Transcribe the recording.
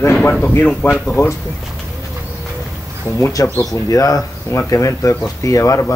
Tres cuartos giro, un cuarto holster, con mucha profundidad, un arqueamiento de costilla bárbaro.